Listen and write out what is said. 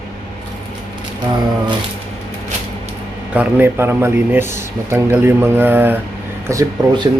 Karne para malinis, matanggal yung mga, kasi frozen.